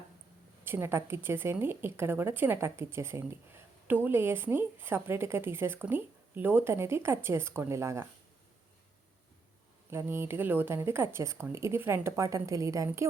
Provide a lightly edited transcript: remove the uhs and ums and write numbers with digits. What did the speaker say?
చిన్న టక్ ఇచ్చేసేయండి. ఇక్కడ కూడా చిన్న టక్ ఇచ్చేసేయండి. 2 లేయర్స్ని సపరేట్గా తీసేసుకుని లోత్ అనేది కట్ చేసుకోండి. ఇలాగా ఇలా నీట్గా లోత్ అనేది కట్ చేసుకోండి. ఇది ఫ్రంట్ పార్ట్ అని తెలియడానికి.